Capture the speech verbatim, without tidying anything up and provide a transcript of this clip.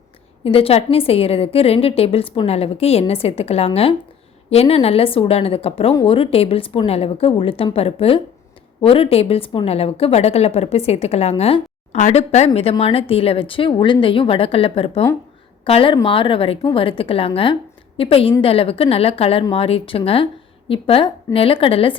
இந்த சட்னி செய்கிறதுக்கு ரெண்டு டேபிள் ஸ்பூன் அளவுக்கு எண்ணெய் சேர்த்துக்கலாங்க. எண்ணெய் நல்லா சூடானதுக்கப்புறம் ஒரு டேபிள் ஸ்பூன் அளவுக்கு உளுத்தம் பருப்பு, ஒரு டேபிள் ஸ்பூன் அளவுக்கு வடகடலை பருப்பு சேர்த்துக்கலாங்க. அடுப்பை மிதமான தீயில வச்சு உளுந்தையும் வடகடலை பருப்பும் கலர் மாறுற வரைக்கும் வறுத்துக்கலாங்க. இப்போ இந்த அளவுக்கு நல்லா கலர் மாறிடுச்சுங்க. இப்போ நிலக்கடலை.